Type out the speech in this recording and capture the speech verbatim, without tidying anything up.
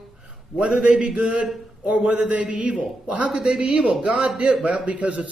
Whether they be good or whether they be evil. Well, how could they be evil? God did. Well, because it's